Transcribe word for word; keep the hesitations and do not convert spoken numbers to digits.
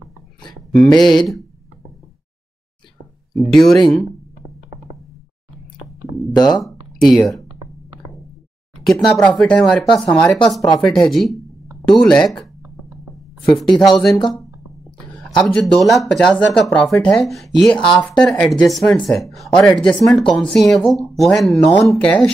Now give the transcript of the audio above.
made during the year. कितना profit है हमारे पास? हमारे पास प्रॉफिट है जी to lakh fifty thousand का। अब जो दो लाख पचास हजार का प्रॉफिट है ये आफ्टर एडजस्टमेंट्स है, और एडजस्टमेंट कौन सी है वो? वो है नॉन कैश।